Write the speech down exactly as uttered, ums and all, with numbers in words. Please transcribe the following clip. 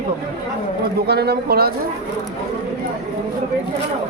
তোমার দোকানের নাম করা আছে?